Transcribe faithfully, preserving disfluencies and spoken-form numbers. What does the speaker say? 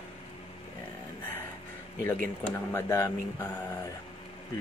Yan. Nilagyan ko ng madaming uh,